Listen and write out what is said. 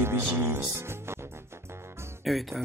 Bee Gees. Evet.